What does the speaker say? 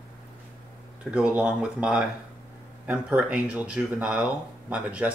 To go along with my Emperor Angel Juvenile, my